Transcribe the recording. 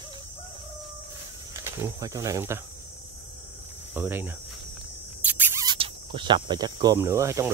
Ủa, phải chỗ này không ta? Ở đây nè. Có sập là chắc cơm nữa hay trong.